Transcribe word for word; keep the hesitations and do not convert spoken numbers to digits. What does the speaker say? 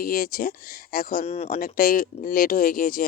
গিয়েছে, এখন অনেকটাই লেট হয়ে গিয়েছে।